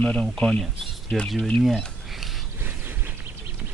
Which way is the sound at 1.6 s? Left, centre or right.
Centre.